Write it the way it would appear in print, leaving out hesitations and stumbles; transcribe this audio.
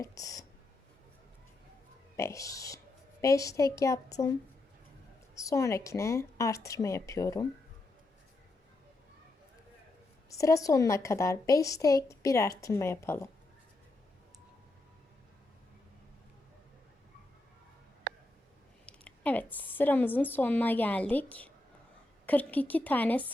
4, 5. 5 tek yaptım. Sonrakine artırma yapıyorum. Sıra sonuna kadar 5 tek bir artırma yapalım. Evet, sıramızın sonuna geldik. 42 tane.